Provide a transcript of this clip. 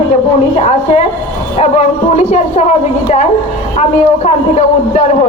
থেকে পুলিশ আসে এবং পুলিশের সহযোগিতায় আমি ওখান থেকে উদ্ধার হই।